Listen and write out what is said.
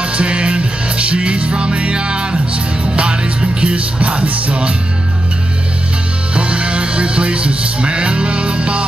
Bartender, she's from the islands, body's been kissed by the sun. Coconut replaces the smell of the bar.